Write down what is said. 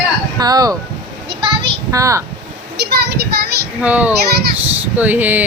Hao. Dipami. Ha. Dipami, Dipami. Ho. Koi he.